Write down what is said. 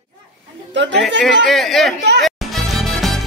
Tonton.